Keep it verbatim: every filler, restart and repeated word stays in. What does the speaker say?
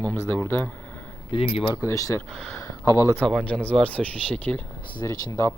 Da burada. Dediğim gibi arkadaşlar, havalı tabancanız varsa şu şekil sizler için daha